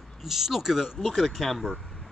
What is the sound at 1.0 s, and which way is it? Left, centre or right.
Speech, centre.